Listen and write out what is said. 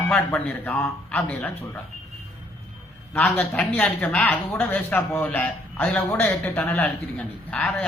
கம்பார்ட் பண்ணியிருக்கோம் அப்படியெல்லாம் சொல்கிறாங்க. நாங்கள் தண்ணி அடித்தோமே அது கூட வேஸ்ட்டாக போகல, அதில் கூட 8 டன்னல் அடிச்சிருக்கேன். நீ யாரை?